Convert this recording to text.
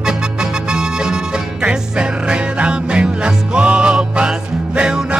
Que se redamen las copas de una.